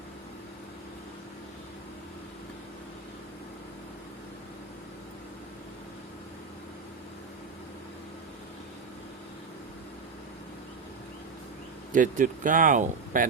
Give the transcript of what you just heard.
7.9 8